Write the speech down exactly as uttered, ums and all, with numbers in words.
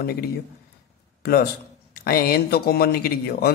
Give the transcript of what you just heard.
નીકળી ગયો, પ્લસ અહીંયા એન તો કોમન નીકળી ગયો.